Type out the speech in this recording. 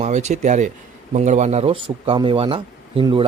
આવે છે. ત્યારે મંગળવારના રોજ સૂકા મેવાના હિંડોળા.